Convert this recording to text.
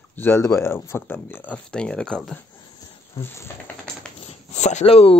Düzeldi bayağı, ufaktan bir hafiften yara kaldı. Hello.